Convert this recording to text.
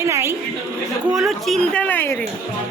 নাই, কোনো চিন্তা নাই রে।